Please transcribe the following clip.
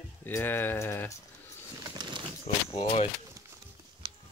Yeah. Good boy.